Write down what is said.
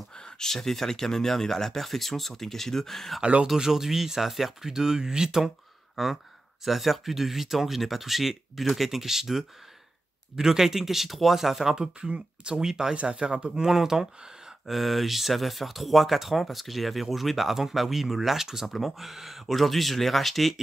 Je savais faire les Kamehameha, mais à la perfection sur Tenkaichi 2. Alors d'aujourd'hui, ça va faire plus de 8 ans. Hein. Ça va faire plus de 8 ans que je n'ai pas touché Budokai Tenkaichi 2. Budokai Tenkaichi 3, ça va faire un peu plus... Sur Wii, pareil, ça va faire un peu moins longtemps. Ça va faire 3-4 ans parce que j'avais rejoué avant que ma Wii me lâche tout simplement. Aujourd'hui, je l'ai racheté.